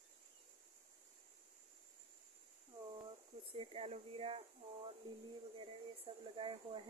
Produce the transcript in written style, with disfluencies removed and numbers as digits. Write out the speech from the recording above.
और कुछ एक एलोवेरा और लिली वगैरह ये सब लगाया हुआ है।